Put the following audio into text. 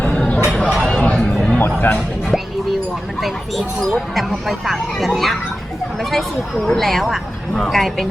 หมดกัน ในรีวิวอ่ะมันเป็นซีฟู้ดแต่พอไปสั่งอย่างเนี้ยมันไม่ใช่ซีฟู้ดแล้วอ่ะมันกลายเป็น